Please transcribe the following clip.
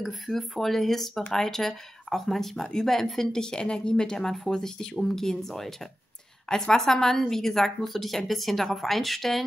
Gefühlvolle, hilfsbereite, auch manchmal überempfindliche Energie, mit der man vorsichtig umgehen sollte. Als Wassermann, wie gesagt, musst du dich ein bisschen darauf einstellen.